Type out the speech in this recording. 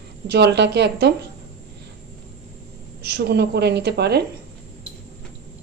জলটাকে একদম শুকনো করে নিতে পারেন।